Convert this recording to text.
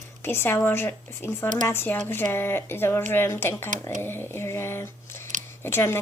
Pisało, że w informacjach, że założyłem ten kanał, że zacząłem.